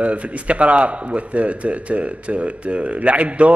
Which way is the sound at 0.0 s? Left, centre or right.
Right.